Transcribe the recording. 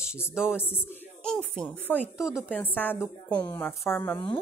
Doces, enfim, foi tudo pensado com uma forma.